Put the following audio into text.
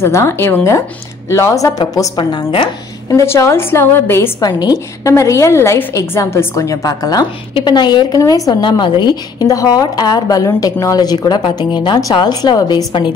தான் இவங்க லாஸாக ப்ரப்போஸ் பண்ணாங்க. இந்த சார்ல்ஸ் லாவை பேஸ் பண்ணி நம்ம real life examples கொஞ்சம் பார்க்கலாம். இப்போ நான் ஏற்கனவே சொன்ன மாதிரி இந்த hot air balloon technology கூட பார்த்தீங்கன்னா சார்ல்ஸ் லாவை பேஸ் பண்ணி.